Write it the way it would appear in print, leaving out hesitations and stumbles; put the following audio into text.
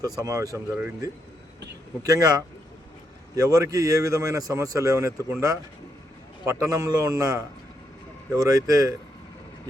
సమావేశం జరిగింది. ముఖ్యంగా ఎవరికి ఏ విధమైన సమస్య లేవనెత్తకుండా పట్టణంలో ఉన్న ఎవరైతే